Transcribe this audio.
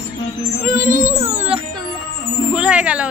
ভুল হয়ে গেল।